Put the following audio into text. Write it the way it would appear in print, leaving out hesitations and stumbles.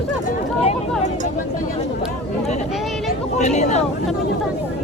Kailan ko kunin ito? Sabi niyo.